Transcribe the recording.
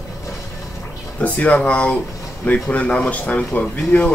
To see that how you put in that much time into a video.